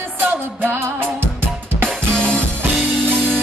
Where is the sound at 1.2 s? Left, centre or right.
Right.